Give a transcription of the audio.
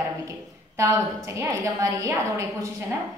ஆரம்பிக்கும், தாவுது. சரியா? இதை மாதிரியே அதோடைய பொசிஷனை.